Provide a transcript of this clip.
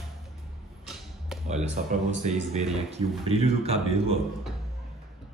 Olha, só pra vocês verem aqui o brilho do cabelo, ó.